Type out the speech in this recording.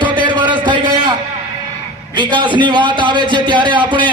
78 વર્ષ થઈ ગયા. વિકાસની વાત આવે છે ત્યારે આપણે.